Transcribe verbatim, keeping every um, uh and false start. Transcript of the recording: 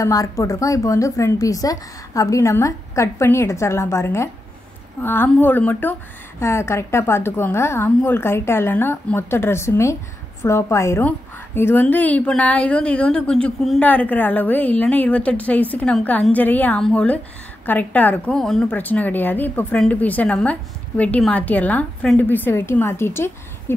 Mark போட்டிருக்கோம். இப்போ வந்து ஃப்ரண்ட் பீஸை அப்படி நம்ம கட் பண்ணி எடுத்துடலாம். பாருங்கள், ஆம்ஹோல் மட்டும் கரெக்டாக பார்த்துக்கோங்க. ஆம்ஹோல் கரெக்டாக இல்லைன்னா மொத்த ட்ரெஸ்ஸுமே ஃப்ளாப் ஆயிரும். இது வந்து இப்போ நான் இது வந்து இது வந்து கொஞ்சம் குண்டாக இருக்கிற அளவு, இல்லைன்னா இருபத்தெட்டு சைஸுக்கு நமக்கு அஞ்சரையே ஆம்ஹோலு கரெக்டாக இருக்கும், ஒன்றும் பிரச்சனை கிடையாது. இப்போ ஃப்ரண்ட் பீஸை நம்ம வெட்டி மாற்றிடலாம். ஃப்ரண்ட் பீஸை வெட்டி மாற்றிட்டு.